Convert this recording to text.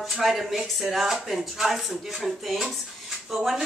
Try to mix it up and try some different things. But one of